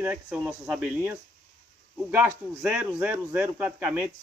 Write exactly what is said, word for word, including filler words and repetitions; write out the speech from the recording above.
Né, que são nossas abelhinhas. O gasto zero, zero, zero praticamente.